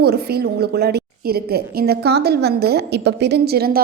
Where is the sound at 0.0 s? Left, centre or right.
Right.